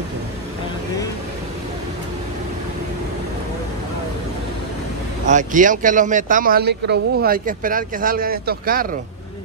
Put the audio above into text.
Aquí, aunque los metamos al microbús, hay que esperar que salgan estos carros.